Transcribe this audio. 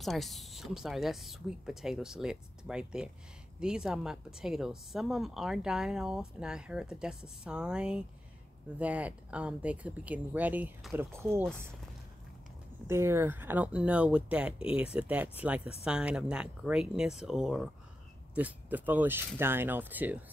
Sorry, I'm sorry, that's sweet potato slits right there. These are my potatoes. Some of them are dying off, and I heard that that's a sign that they could be getting ready. But of course, there, I don't know what that is. If that's like a sign of not greatness or just the foliage dying off too.